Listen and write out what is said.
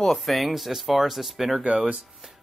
Couple of things as far as the spinner goes.